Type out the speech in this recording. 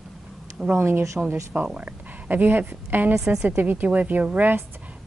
Rolling your shoulders forward. If you have any sensitivity with your wrist,